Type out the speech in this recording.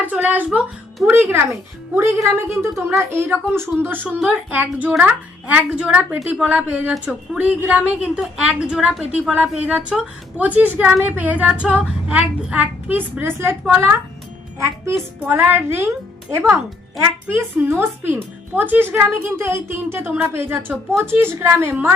চলে আসবো 20 গ্রামে। 20 গ্রামে কিন্তু তোমরা এইরকম সুন্দর সুন্দর এক জোড়া এক জোড়া পেটি পলা পেয়ে যাচ্ছ। 20 গ্রামে কিন্তু এক জোড়া পেটি পলা পেয়ে যাচ্ছ। 25 গ্রামে পেয়ে যাচ্ছ এক পিস ব্রেসলেট পলা, এক পিস পলার রিং এবং এক piece nose pin. 25 গ্রামে কিন্তু এই তিনটে তোমরা পেয়ে যাচ্ছ 25 গ্রামে।